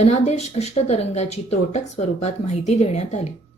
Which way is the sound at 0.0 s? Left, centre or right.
Left.